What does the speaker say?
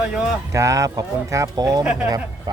ครับ ขอบคุณครับผมนะครับ